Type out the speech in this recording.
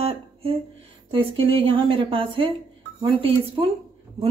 है। तो इसके लिए यहाँ मेरे पास है 1 टीस्पून।